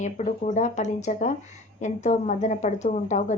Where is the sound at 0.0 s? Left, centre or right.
Left.